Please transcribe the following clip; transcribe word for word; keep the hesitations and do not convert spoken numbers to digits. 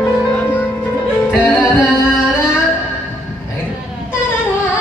Tararara.